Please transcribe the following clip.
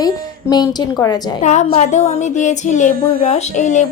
Maintain করা যায়। তা বাদেও আমি দিয়েছি লেবুর রস। এই লেবু।